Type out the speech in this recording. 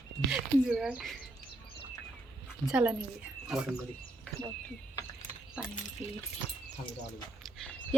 जुगाड. चला, निघूया. Bottle. Bottle, पाणी बॉटल घेतली.